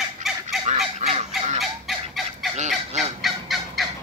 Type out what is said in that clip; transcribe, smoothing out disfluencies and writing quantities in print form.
(no speech)